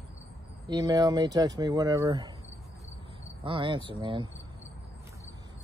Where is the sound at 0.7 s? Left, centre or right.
Centre.